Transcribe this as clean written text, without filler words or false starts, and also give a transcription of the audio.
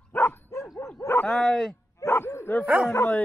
Hi. They're friendly.